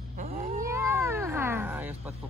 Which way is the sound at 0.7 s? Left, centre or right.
Centre.